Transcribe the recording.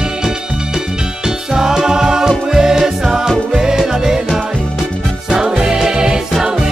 Saue, saue, la lela e. Saue, saue.